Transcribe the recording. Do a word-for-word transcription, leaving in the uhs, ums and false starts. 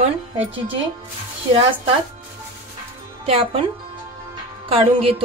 पण याची जी शिरा असतात त्या आपण काढून घेतो.